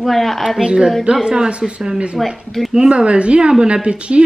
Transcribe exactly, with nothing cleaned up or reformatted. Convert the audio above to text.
Voilà, avec. J'adore euh, de... faire la sauce à la maison. Ouais, de... Bon bah vas-y, hein, bon appétit.